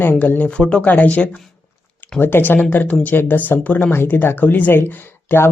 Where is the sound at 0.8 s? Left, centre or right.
Left.